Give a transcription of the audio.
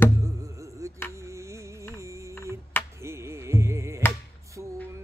대순.